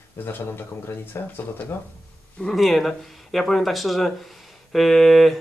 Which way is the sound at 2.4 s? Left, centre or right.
Centre.